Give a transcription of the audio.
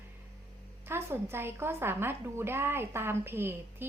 ถ้าสนใจก็สามารถดูได้ตามเพจที่